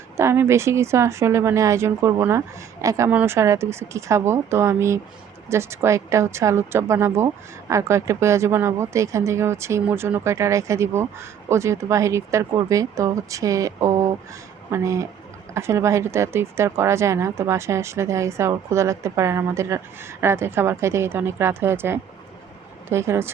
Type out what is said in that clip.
তো আমি বেশি কিছু আসলে মানে আয়োজন করব না, একা মানুষ আর এত কিছু কী খাবো। তো আমি জাস্ট কয়েকটা হচ্ছে আলুর চপ বানাবো আর কয়েকটা পেঁয়াজু বানাবো। তো এখান থেকে হচ্ছে ইমুর জন্য কয়েকটা রেখে দিব, ও যেহেতু বাইরে ইফতার করবে, তো হচ্ছে ও মানে আসলে বাইরে তো এত ইফতার করা যায় না, তো বাসায় আসলে দেখা গেছে আবার ক্ষুধা লাগতে পারে, আর আমাদের রাতের খাবার খাইতে খাইতে অনেক রাত হয়ে যায়। তো এখানে হচ্ছে।